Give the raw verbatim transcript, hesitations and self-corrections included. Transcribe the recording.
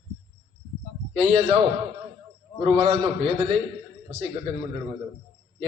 કે અહીંયા જાઓ, ગુરુ મહારાજનો ભેદ લઈ પછી ગગન મંડળમાં જાઓ.